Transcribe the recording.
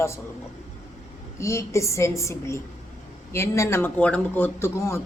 சொல்லுங்க. ஈட்டு சென்சிபிளி. என்ன நமக்கு உடம்புக்கு ஒத்துக்கும்.